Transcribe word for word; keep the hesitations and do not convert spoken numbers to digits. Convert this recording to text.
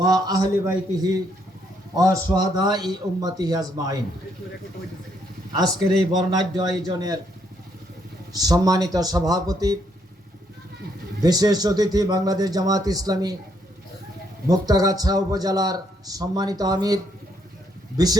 ওয়া আহলি বাইতিহি ওয়া শুহাদাই উম্মতিহি আজমাইন। আজকের এই বর্ণাঢ্য আয়োজনের সম্মানিত সভাপতি, বিশেষ অতিথি বাংলাদেশ জামায়াতে ইসলামী মুক্তাগাছা উপজেলার সম্মানিত আমির, বিশেষ।